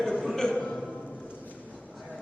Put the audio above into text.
கொண்டு.